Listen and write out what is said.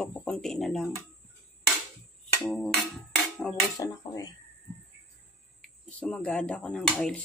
Kukunti na lang. So, maubusan ako eh. So, mag-add ako ng oil.